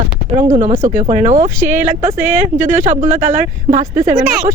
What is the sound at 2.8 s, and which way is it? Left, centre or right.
Speech, right.